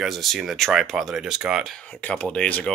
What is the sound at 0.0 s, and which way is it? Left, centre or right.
Speech, centre.